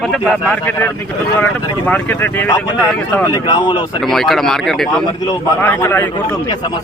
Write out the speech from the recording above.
Market rate మీకు కావాలంటే ఇప్పుడు మార్కెట్ రేట్ ఏ విధంగా ఉందో అలాగే ఇస్తామన్నారు. గ్రామంలో అంటే ఇక్కడ మార్కెట్ ఎట్లా ఉంది? ఇక్కడ 5 కోట్లు ఉంది. సమస్య.